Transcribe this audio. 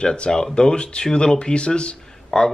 Jets out. Those two little pieces are